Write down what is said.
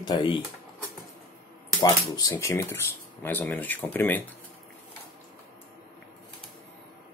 34 centímetros, mais ou menos, de comprimento.